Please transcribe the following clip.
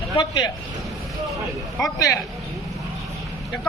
71, 72.